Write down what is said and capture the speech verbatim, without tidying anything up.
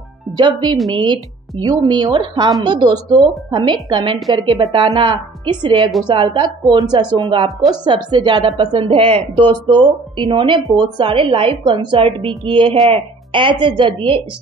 जब we meet, you मी और हम। तो दोस्तों हमें कमेंट करके बताना कि श्रेया घोषाल का कौन सा सॉन्ग आपको सबसे ज्यादा पसंद है। दोस्तों इन्होंने बहुत सारे लाइव कंसर्ट भी किए हैं। एज ए जज ये।